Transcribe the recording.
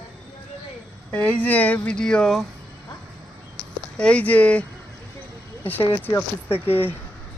এই যে ভিডিও, এই যে এসে গেছি অফিস থেকে।